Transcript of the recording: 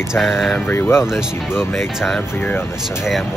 Time for your wellness, you will make time for your illness. So hey, I'm